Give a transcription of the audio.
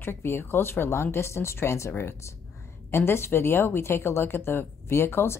Electric vehicles for long-distance transit routes. In this video, we take a look at the vehicles.